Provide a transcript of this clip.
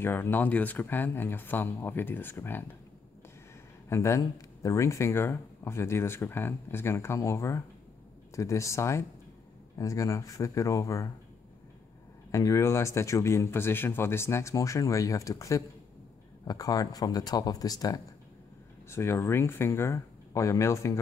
Your non-dealer's grip hand and your thumb of your dealer's grip hand. And then the ring finger of your dealer's grip hand is going to come over to this side and it's going to flip it over. And you realize that you'll be in position for this next motion where you have to clip a card from the top of this deck. So your ring finger or your middle finger.